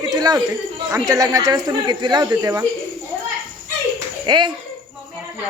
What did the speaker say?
कितवीला होते आमच्या लग्नाच्या वेळेस? तुम्ही कितवीला होते तेव्हा? ए.